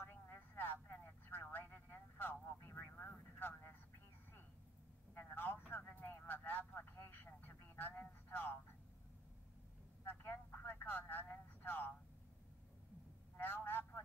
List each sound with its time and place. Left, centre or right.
0.1 s a sound: left
1.0 s vehicle: left
5.1 s vehicle: left
5.7 s a sound: left
10.0 s telephone: left
13.4 s vehicle: left